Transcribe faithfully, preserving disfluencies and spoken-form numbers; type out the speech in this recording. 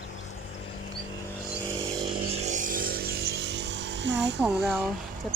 ไม้ของเราจะ